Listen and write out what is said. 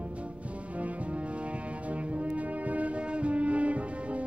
(no speech)